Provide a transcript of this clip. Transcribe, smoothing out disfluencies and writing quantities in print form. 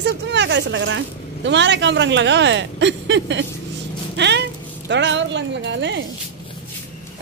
सब तुम्हें कैसा लग रहा है? तुम्हारा कम रंग लगा है। हैं? थोड़ा और रंग लगा लें।